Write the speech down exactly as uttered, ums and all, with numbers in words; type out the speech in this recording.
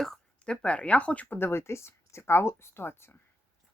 Тепер я хочу подивитись цікаву ситуацію.